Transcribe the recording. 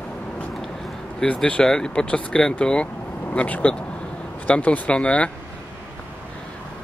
To jest dyszel i podczas skrętu, na przykład w tamtą stronę,